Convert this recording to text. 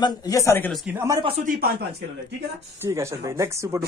ये सारे colour scheme है हमारे पास होती है, 5-5 कलर है, ठीक है ना। ठीक है अरशद भाई, नेक्स्ट सुपर।